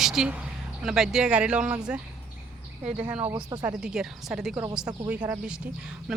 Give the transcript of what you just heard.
বৃষ্টি, মানে বাইর দিয়ে গাড়ি লন লাগছে। এই দেখেন অবস্থা চারিদিকের, চারিদিকের অবস্থা খুবই খারাপ, বৃষ্টি। মানে।